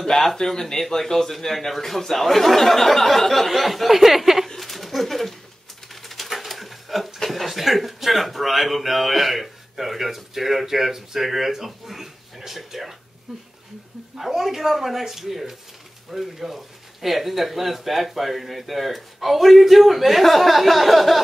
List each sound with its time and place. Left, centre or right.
0.4 s a man's voice: centre
4.6 s bird: centre
6.0 s pigeon: centre
7.2 s speech: centre